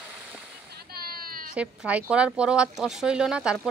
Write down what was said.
সে fry করার পরও আর তর সইল না, তারপর।